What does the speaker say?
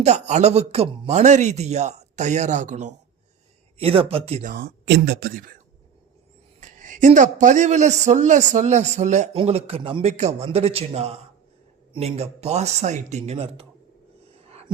அளவுக்கு மன ரீதியாக தயாராகணும், இதை பற்றி தான் இந்த பதிவு. இந்த பதிவில் சொல்ல சொல்ல சொல்ல உங்களுக்கு நம்பிக்கை வந்துடுச்சுன்னா நீங்கள் பாஸ் ஆயிட்டீங்கன்னு அர்த்தம்.